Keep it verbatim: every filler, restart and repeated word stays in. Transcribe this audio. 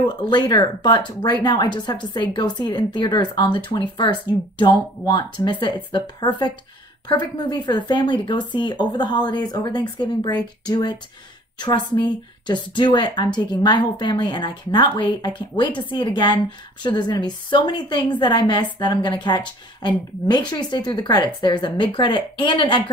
Later, but right now I just have to say go see it in theaters on the twenty-first. You don't want to miss it. It's the perfect, perfect movie for the family to go see over the holidays, over Thanksgiving break. Do it. Trust me, just do it. I'm taking my whole family and I cannot wait. I can't wait to see it again. I'm sure there's gonna be so many things that I missed that I'm gonna catch. And make sure you stay through the credits. There's a mid-credit and an end credit.